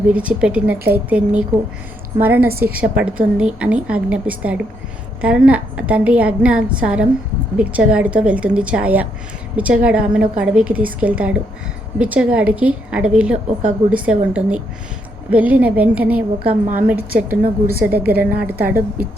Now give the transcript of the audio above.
విడిచిపెట్టినట్లయితే నీకు మరణశిక్ష పడుతుంది అని ఆజ్ఞాపిస్తాడు. తండ్రి ఆజ్ఞానుసారం బిచ్చగాడితో వెళ్తుంది ఛాయ. బిచ్చగాడు ఆమెను ఒక అడవికి తీసుకెళ్తాడు. బిచ్చగాడికి అడవిలో ఒక గుడిసె ఉంటుంది. వెళ్ళిన వెంటనే ఒక మామిడి చెట్టును గుడిసె దగ్గర నాటుతాడు.